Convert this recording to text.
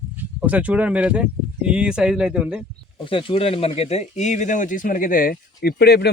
ఒకసారి చూడండి మీరైతే, ఈ సైజులో అయితే ఉంది. ఒకసారి చూడండి, మనకైతే ఈ విధంగా వచ్చేసి మనకైతే ఇప్పుడే.